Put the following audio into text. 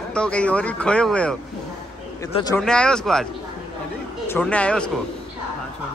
तो कहीं और ही खोए हुए हो। ये तो छोड़ने आए हो उसको आज? छोड़ने आए हो उसको?